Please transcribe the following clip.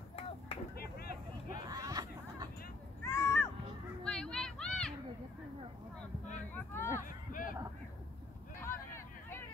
Wait, wait, wait!